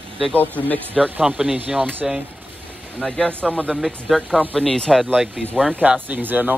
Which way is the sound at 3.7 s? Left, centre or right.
Centre.